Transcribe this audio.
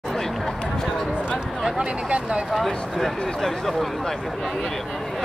They're running again, Nova.